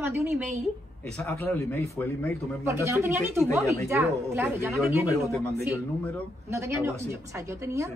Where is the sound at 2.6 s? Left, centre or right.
Centre.